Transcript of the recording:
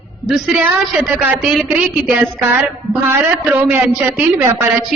दुसऱ्या शतकातील ग्रीक इतिहासकार भारत रोम यांच्यातील व्यापाराची.